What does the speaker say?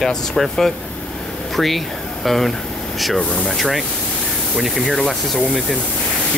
Square foot pre-owned showroom. That's right. When you come here to Lexus of Wilmington, you